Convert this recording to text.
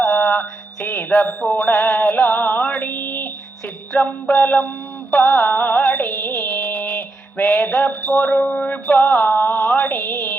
சீதப்புணலாடி சிற்றம்பலம் பாடி வேத பொருள் பாடி.